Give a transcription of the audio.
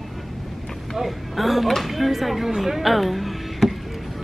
Where was I going? Oh.